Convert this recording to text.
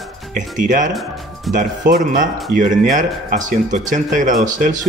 Estirar, dar forma y hornear a 180 grados Celsius.